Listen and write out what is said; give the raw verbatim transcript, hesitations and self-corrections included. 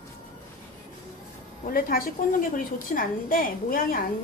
원래 다시 꽂는 게 그리 좋진 않은데 모양이 안